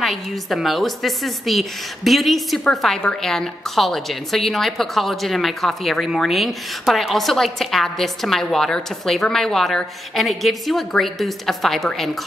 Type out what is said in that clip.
I use the most. This is the Beauty Superfiber and Collagen. So you know I put collagen in my coffee every morning, but I also like to add this to my water to flavor my water, and it gives you a great boost of fiber and